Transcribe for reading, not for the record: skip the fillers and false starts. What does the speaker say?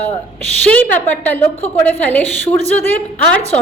সেই ব্যাপারটা লক্ষ্য করে ফেলে সূর্যদেব আর।